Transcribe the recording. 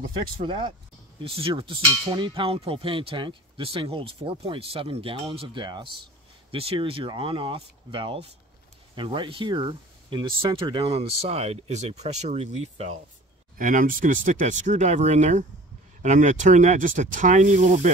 The fix for that, this is a 20-pound propane tank. This thing holds 4.7 gallons of gas. This here is your on-off valve. And right here in the center down on the side is a pressure relief valve. And I'm just going to stick that screwdriver in there, and I'm going to turn that just a tiny little bit.